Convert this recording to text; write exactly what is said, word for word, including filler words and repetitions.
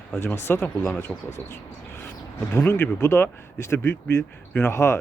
Acımasız zaten kullarına çok fazladır. Bunun gibi bu da işte büyük bir günaha.